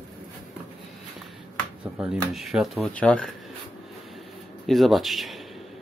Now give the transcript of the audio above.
Zapalimy światło, ciach. I zobaczcie.